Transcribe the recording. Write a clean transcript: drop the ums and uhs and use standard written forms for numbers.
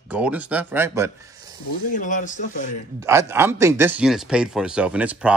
Gold and stuff, right? But we've been getting a lot of stuff out here. I think this unit's paid for itself, and it's profitable.